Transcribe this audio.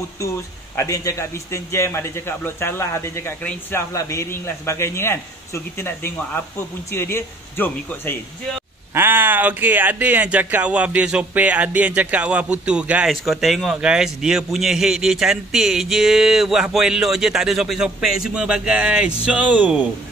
Putus, ada yang cakap piston jam, ada yang cakap blok calah, ada yang cakap crankshaft lah, bearing lah, sebagainya kan. So kita nak tengok apa punca dia. Jom ikut saya. Jom. Ha, okey, ada yang cakap valve dia sopek, ada yang cakap valve putus. Guys, kau tengok guys, dia punya head dia cantik je. Buah pun elok je, tak ada sopek-sopek semua bagai. So,